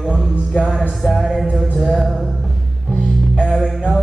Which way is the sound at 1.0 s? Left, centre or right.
Centre.